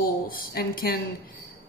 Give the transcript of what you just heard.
And can